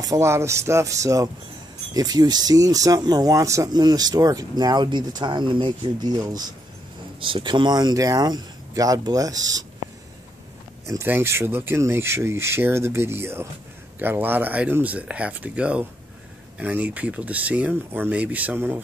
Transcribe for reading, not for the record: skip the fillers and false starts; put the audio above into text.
A lot of stuff, so if you've seen something or want something in the store, now would be the time to make your deals. So come on down. God bless. And thanks for looking. Make sure you share the video. Got a lot of items that have to go, and I need people to see them, or maybe someone will